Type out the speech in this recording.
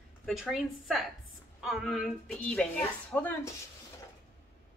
The train sets on the eBays. Hold on.